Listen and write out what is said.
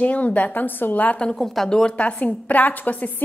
Agenda, tá no celular, tá no computador, tá assim, prático, acessível.